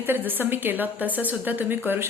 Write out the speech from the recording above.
तर जसं मी केलं तसं सुद्धा तुम्ही करू.